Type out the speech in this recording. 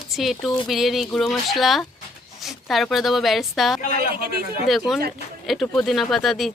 একটু বিরিয়ানি গুঁড়ো মশলা, তারপরে দেবো বেরেস্তা। দেখুন একটু পুদিনা পাতা দিচ্ছি।